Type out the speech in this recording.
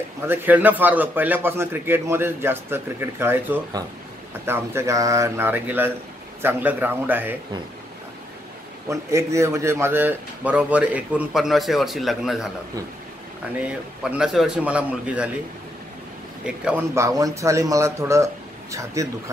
माझं खेळणं फार होतं. पहिल्यापासून क्रिकेटमध्येच जास्त क्रिकेट खेळायचो. आता आमच्या नारंगीला चांगलं ग्राउंड आहे. पण एक जे म्हणजे माझं बरोबर 49व्या वर्षी लग्न झालं आणि 50व्या वर्षी मला मुलगी झाली. 51-52 साली मला थोडं छातीत दुखायला.